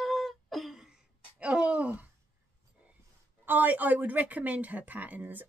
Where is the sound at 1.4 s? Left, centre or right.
Right.